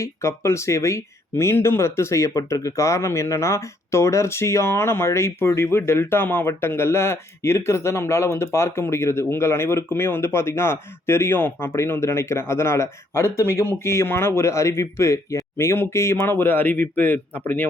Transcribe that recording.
கப்பல் சேவை மீண்டும் ரத்து செய்யப்பட்டிருக்கு. காரணம் என்னன்னா, தொடர்ச்சியான மழைப்பொழிவு டெல்டா மாவட்டங்கள்ல இருக்கிறத நம்மளால வந்து பார்க்க முடிகிறது. உங்கள் அனைவருக்குமே வந்து பார்த்தீங்கன்னா தெரியும் அப்படின்னு வந்து நினைக்கிறேன். அதனால அடுத்து மிக முக்கியமான ஒரு அறிவிப்பு, மிக முக்கியமான ஒரு அறிவிப்பு அப்படின்னு.